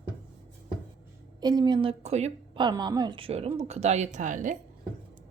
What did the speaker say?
Elimi yanına koyup parmağımı ölçüyorum. Bu kadar yeterli.